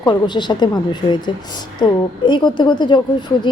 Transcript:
খরগোশের সাথে মানুষ হয়েছে। তো এই করতে করতে যখন সুজি।